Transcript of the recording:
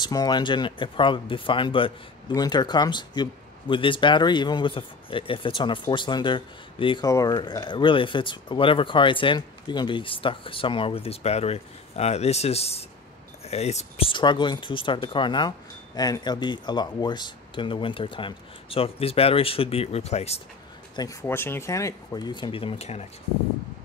Small engine, it'll probably be fine, but the winter comes, you with this battery, even if it's on a four-cylinder vehicle, or really if it's whatever car it's in, you're gonna be stuck somewhere with this battery. It's struggling to start the car now, and it'll be a lot worse during the winter time. So this battery should be replaced. Thank you for watching YOUCANIC, where you can be the mechanic.